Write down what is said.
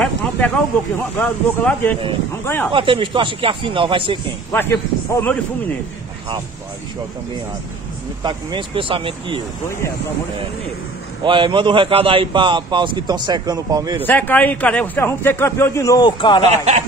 Vamos pegar o Boca, vamos ganhar o Boca lá dentro. É. Vamos ganhar. Ô, Artemis, tu acha que a final vai ser quem? Vai ser Palmeiras e Fluminense. Rapaz, bicho, eu também acho. Ele tá com o mesmo pensamento que eu. Pois é, Palmeiras e Fluminense. Olha, manda um recado aí pra os que estão secando o Palmeiras. Seca aí, cara, vocês vão ser campeão de novo, caralho.